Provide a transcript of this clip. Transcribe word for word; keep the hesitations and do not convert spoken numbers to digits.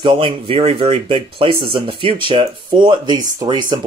Going very, very big places in the future for these three simple